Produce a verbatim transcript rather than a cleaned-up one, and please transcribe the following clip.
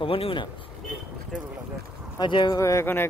खबो नहीं होना। अच्छा कने।